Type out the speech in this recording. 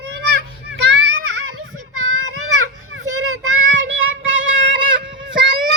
கார அரிசி பாருங்க, சிறுதானிய பெயர சொல்ல.